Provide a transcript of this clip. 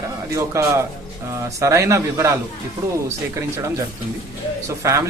అది ఒక సరైన వివరాలు ఇప్పుడు సేకరించడం జరుగుతుంది. So family.